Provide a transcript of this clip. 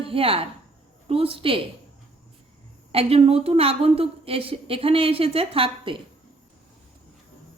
Here to stay. একজন নতুন আগন্তুক এখানে এসেছে থাকতে।